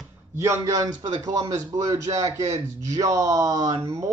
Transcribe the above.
Young Guns for the Columbus Blue Jackets, John Moore.